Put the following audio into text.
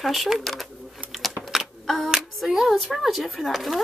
Crusher. So yeah, that's pretty much it for that.